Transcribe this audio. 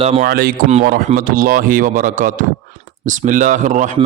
അസ്സലാമു അലൈക്കും വറഹ്മത്തുള്ളാഹി വബറകാതുഹു. ബിസ്മില്ലാഹിർ.